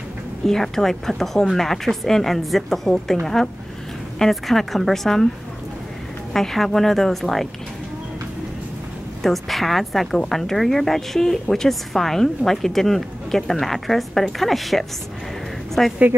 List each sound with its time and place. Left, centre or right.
0.5 s a woman's voice: centre
6.3 s speech: centre
9.2 s a woman's voice: centre
15.8 s a woman's voice: centre